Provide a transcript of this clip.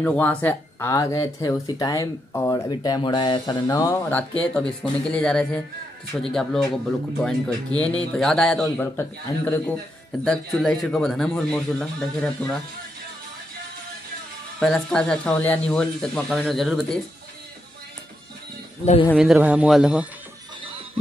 हम लोग वहाँ से आ गए थे उसी टाइम और अभी टाइम हो रहा है 9:30 रात के। तो अभी सोने के लिए जा रहे थे, तो सोचे कि आप लोगों को ब्लॉग तो एंड किए नहीं, तो याद आया तो अभी ब्लॉग तक एंड करे को। दक चूल्हा इस को बधाना मोर मोर चूल्हा देखे रहे पूरा पहला से अच्छा हो या नहीं होल तो तुम्हारा कमेंट में जरूर बताइए। देखिए हमेंद्र भाई मोबाइल देखो।